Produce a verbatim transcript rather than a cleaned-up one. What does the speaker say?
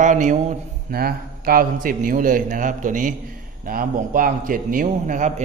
ก้า นิ้วนะเก้าถึงสิบ นิ้วเลยนะครับ ตัวนี้นะบ่วงกว้าง เจ็ด นิ้วนะครับ